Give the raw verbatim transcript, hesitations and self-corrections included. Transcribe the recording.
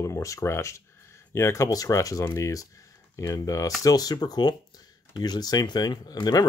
Bit more scratched. Yeah, a couple scratches on these. And uh, still super cool. Usually same thing. And remember,